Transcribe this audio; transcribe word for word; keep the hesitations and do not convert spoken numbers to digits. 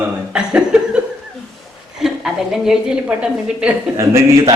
അതെല്ലാം ചോദിച്ചാൽ പെട്ടെന്ന് കിട്ടും. എന്തെങ്കിലും ഈ.